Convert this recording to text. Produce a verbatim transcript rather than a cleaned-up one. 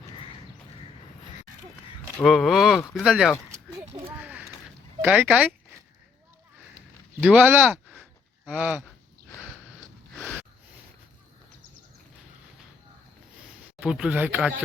हो हो, कुठे चालले आहो? काय काय दिवाला? हा, पोचलो आहे काच.